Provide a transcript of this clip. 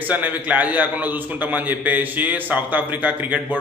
అనేవి క్లాష్ కాకుండా చూసుకుంటామని చెప్పేసి south Africa cricket board.